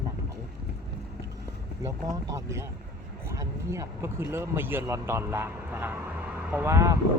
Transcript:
หนาว แล้วก็ตอนเนี้ยความเงียบก็คือเริ่มมาเยือนลอนดอนละนะฮะ เพราะว่า